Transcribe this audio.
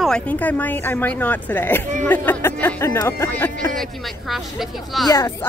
I think I might not today. You might not today. No. Are you feeling like you might crash it if you fly? Yes,